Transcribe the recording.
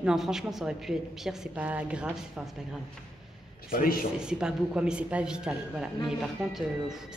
Non, franchement, ça aurait pu être pire, c'est pas grave, c'est pas grave. C'est pas riche, hein. C'est pas beau, quoi, mais c'est pas vital. Voilà. Mais par contre,